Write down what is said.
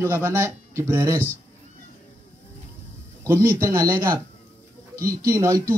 Gavana Kibreres. Komiten ng'alekab kinoitu.